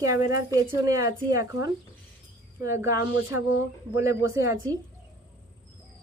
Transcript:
ক্যামেরার পেছনে আছি এখন, গা মোছাবো বলে বসে আছি।